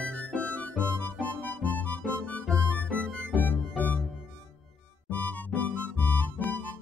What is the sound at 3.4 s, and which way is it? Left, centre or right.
Music, left.